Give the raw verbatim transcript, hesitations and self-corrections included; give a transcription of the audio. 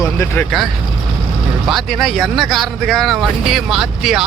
வந்துட்டுருக்கேன். இது பார்த்தீங்கன்னா என்ன காரணத்துக்காக நான் வண்டியை மாற்றி.